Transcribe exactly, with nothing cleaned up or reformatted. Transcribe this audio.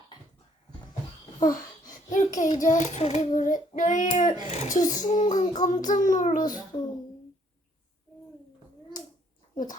어, 이렇게 이제 조립을 해. 네, 저 순간 깜짝 놀랐어. 이거 다.